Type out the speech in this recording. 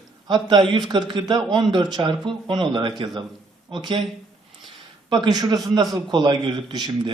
Hatta 140'ı da 14 çarpı 10 olarak yazalım. Okey. Bakın şurası nasıl kolay gözüktü şimdi.